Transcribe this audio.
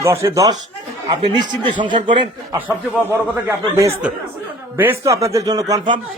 10-এ 10। আপনি নিশ্চিন্তে সংসার করেন। আর সবচেয়ে বড় কথা কি, আপনার বেহেশত আপনাদের জন্য কনফার্ম।